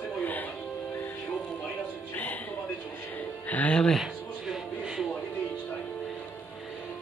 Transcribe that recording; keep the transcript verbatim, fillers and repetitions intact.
あー、やべえ。